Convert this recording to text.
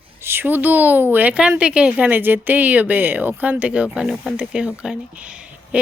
শুধু এখান থেকে এখানে যেতেই হবে, ওখান থেকে ওখানে, ওখান থেকে ওখানে।